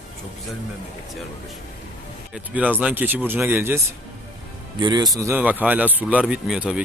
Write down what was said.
Çok güzel bir memleket Diyarbakır. Evet, birazdan Keçi Burcu'na geleceğiz. Görüyorsunuz değil mi? Bak hala surlar bitmiyor tabii.